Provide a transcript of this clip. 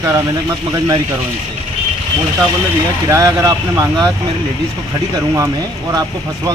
करा मैंने, मत मगजमारी करो इनसे। बोलता बोले भैया किराया अगर आपने मांगा तो मेरी लेडीज़ को खड़ी करूँगा मैं और आपको फंसवा।